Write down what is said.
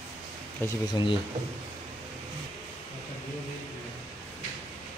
कैसी भी संजी।